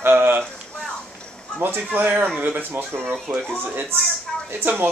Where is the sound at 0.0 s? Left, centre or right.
Right.